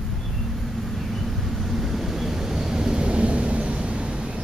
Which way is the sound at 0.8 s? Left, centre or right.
Centre.